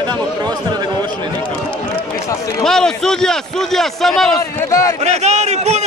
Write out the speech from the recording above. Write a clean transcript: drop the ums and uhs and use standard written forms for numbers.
Damo prostora da ga ošne nikako. Malo sudija, sudija, samo malo. Redari puno!